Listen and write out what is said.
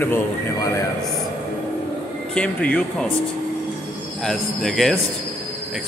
Incredible Himalayas. Came to UCOST as the guest.